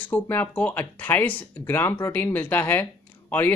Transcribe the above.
Scoop में आपको 28 gram protein मिलता है और ये।